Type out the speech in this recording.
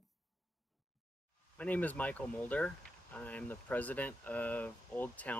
My name is Michael Mulder. I'm the president of Old Town.